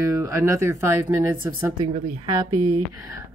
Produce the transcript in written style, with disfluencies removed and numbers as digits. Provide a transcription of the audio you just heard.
Another 5 minutes of something really happy.